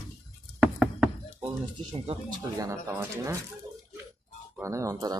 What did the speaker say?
Полностью shumka qilib chiqilgan avtomashina. Mana yon taraf.